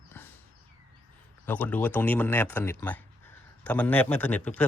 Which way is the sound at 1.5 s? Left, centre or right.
Centre.